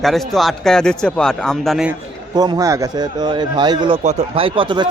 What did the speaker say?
গাড়ি তো আটকায়া দিচ্ছে পাট, আমদানি কম হয়ে গেছে। তো এই ভাইগুলো কত, ভাই কত?